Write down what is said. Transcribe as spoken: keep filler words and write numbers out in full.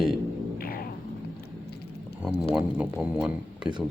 พ่อม้วนหลวงพ่อม้วนปีศูนย์